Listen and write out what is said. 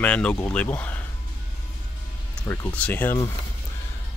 Man, no gold label. Very cool to see him.